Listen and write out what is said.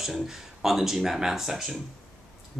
On the GMAT math section.